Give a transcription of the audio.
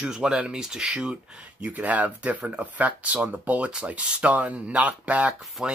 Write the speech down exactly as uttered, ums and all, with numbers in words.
Choose what enemies to shoot. You could have different effects on the bullets like stun, knockback, flame.